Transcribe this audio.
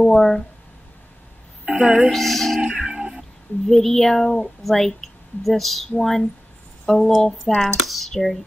Your first video like this one a little faster.